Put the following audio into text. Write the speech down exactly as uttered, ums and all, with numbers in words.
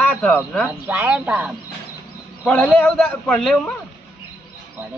तब ना। जाए तब। पढ़ले हो दा- पढ़ले हो माँ? पढ़े।